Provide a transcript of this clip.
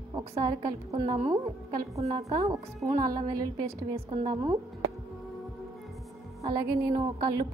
ఒకసారి కలుపుకుందాము. కలుపుకున్నాక ఒక స్పూన్ అల్లం వెల్లుల్లి పేస్ట్ వేసుకుందాము. అలాగే నేను కల్లుప్పు.